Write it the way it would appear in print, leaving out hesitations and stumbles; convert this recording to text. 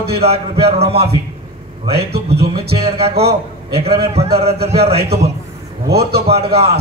2 लाख रुपया రుణమాఫీ, రైతు జుమ్మి చేయను కాకో ఎకరమే 16,000 रुपया రైతు బంధు। ओरतो पाटुगा।